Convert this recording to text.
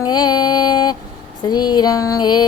श्रीरंगे.